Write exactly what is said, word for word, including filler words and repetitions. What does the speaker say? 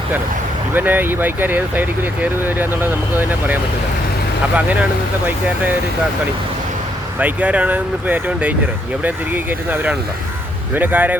ഇവനെ ഈ ബൈക്കുകാർ ഏത് സൈഡിൽ കൂടി കയറി വരിക എന്നുള്ളത് നമുക്ക് തന്നെ പറയാൻ പറ്റില്ല. അപ്പോൾ അങ്ങനെയാണ് ഇന്നത്തെ ബൈക്കുകാരുടെ ഒരു കളി. ബൈക്കുകാരാണ് ഇന്നിപ്പോൾ ഏറ്റവും ഡേഞ്ചർ. എവിടെയും തിരികെ കയറ്റുന്ന അവരാണല്ലോ. ഇവനൊക്കെ ആരെ.